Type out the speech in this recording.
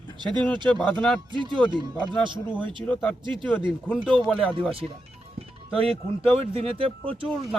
সেদিন হচ্ছে বাদনার তৃতীয় দিন, বাদনা শুরু হয়েছিল তার তৃতীয় দিন, খুন্টেও বলে আদিবাসীরা। তো এই খুন্টেওয়ের দিনেতে প্রচুর।